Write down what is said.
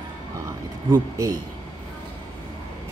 Iti Group A.